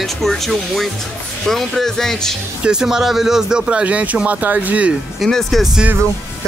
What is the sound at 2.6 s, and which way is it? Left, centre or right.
Speech, centre.